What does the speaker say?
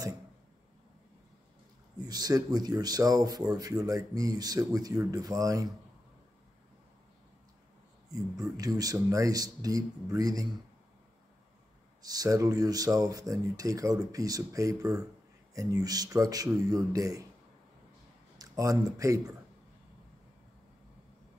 You sit with yourself, or if you're like me, you sit with your divine. You do some nice deep breathing, settle yourself, then you take out a piece of paper and you structure your day on the paper.